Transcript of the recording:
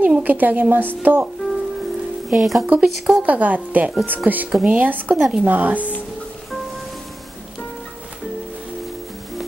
に向けてあげますと、額縁効果があって美しく見えやすくなります。